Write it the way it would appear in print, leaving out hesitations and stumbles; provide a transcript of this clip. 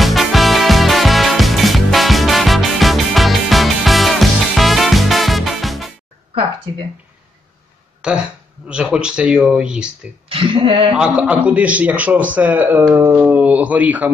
Как тебе? Та вже хочеться його їсти. А куди ж, якщо все горіхами?